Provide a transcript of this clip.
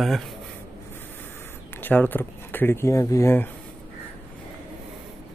है, चारों तरफ खिड़कियां भी हैं।